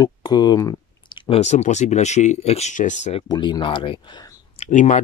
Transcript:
Sunt posibile și excese culinare.